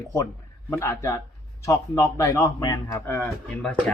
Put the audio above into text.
คนมันอาจจะช็อกน็อกได้เนาะ แม่นครับ เออ เห็นบ่